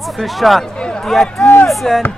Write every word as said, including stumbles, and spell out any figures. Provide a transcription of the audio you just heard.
Fischer, der diesen